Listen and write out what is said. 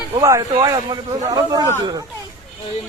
ও ভাই, তো হয় না, তোমাকে তো আরো জোরে করতে হবে।